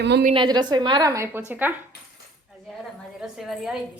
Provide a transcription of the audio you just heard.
મમ્મીના જ રસોઈમાં આરામ આપ્યો છે કા? આજે આરામ, આજે રસોઈ વાળી આવી ગઈ.